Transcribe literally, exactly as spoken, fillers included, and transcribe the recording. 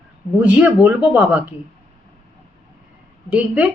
বুঝিয়ে বলবো বাবাকে, দেখবে।